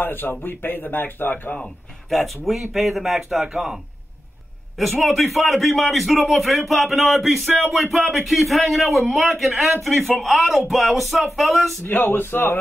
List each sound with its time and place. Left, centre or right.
0.0 s a man's voice: left
2.0 s a man's voice: centre
11.8 s a man's voice: left